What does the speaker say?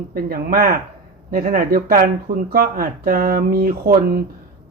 เป็นอย่างมาก ในขณะเดียวกันคุณก็อาจจะมีคน